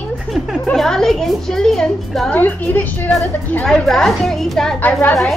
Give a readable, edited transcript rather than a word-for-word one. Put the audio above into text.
Yeah, like in chili and stuff. Do you eat it straight out of the can? I'd rather eat that than I'd rather